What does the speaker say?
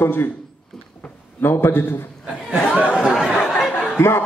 Entendu? Non, pas du tout. Ma.